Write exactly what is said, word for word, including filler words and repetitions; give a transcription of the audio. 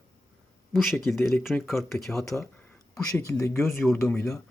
Bu şekilde elektronik karttaki hata bu şekilde göz yordamıyla.